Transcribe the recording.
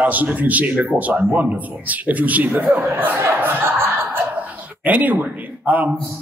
If you see, and of course I'm wonderful, if you see the film. Anyway,